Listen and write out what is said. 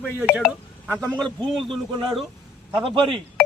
చేశాడు. అంతమంది భూములు దున్నుకున్నాడు. తదుపరి.